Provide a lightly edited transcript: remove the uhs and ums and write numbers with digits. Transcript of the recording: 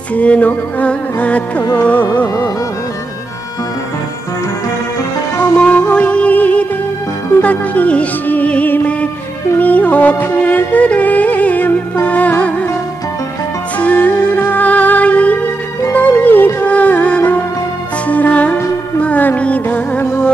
の後思い出抱きしめ見送れば、辛い涙の辛い涙の。